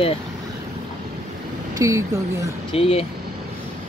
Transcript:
ठीक हो गया। ठीक है।